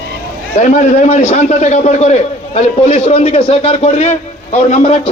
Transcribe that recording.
ದಯಮಾಡಿ ದಯಮಾಡಿ ಶಾಂತತೆ ಕಾಪಾಡ್ಕೊರಿ. ಅಲ್ಲಿ ಪೊಲೀಸರೊಂದಿಗೆ ಸಹಕಾರ ಕೊಡ್ರಿ, ಅವ್ರು ನಮ್ಮ ರಕ್ಷಣೆ.